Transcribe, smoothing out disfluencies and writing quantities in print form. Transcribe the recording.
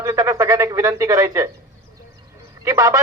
त्यांना सगळ्यांना एक विनंती करायची आहे की बाबा.